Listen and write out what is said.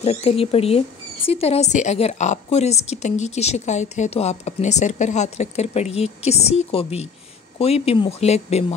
रख कर ये पढ़िए। इसी तरह से अगर आपको रिज़्क़ की तंगी की शिकायत है तो आप अपने सर पर हाथ रख कर पढ़िए। किसी को भी, कोई भी मुखलिक बीमार।